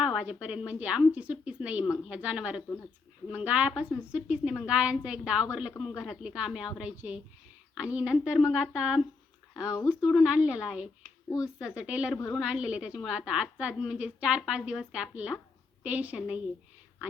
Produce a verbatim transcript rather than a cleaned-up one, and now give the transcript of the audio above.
वाजेपर्यंत म्हणजे आमची सुट्टीच नाही मग ह्या जनावरातूनच, मग गायापासून सुट्टीच नाही. मग गायांचं एकदा आवरलं का मग घरातले कामे आवरायचे. आणि नंतर मग आता ऊस तोडून आणलेला आहे, ऊसाचं टेलर भरून आणलेलं आहे, त्याच्यामुळं आता आजचा म्हणजे चार पाच दिवस काय आपल्याला टेन्शन नाही आहे. आणि.